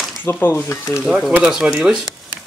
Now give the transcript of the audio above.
Что получится из этого. Вода сварилась.